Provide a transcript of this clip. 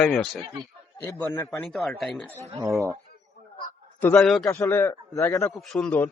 টাইমে আসে। এই বন্যার পানি তো অল টাইম আছে। ও, তো যাই হোক, আসলে জায়গাটা খুব সুন্দর।